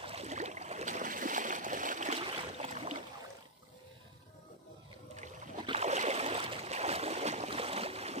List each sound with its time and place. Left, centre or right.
0.0 s stream: right
5.1 s boat: right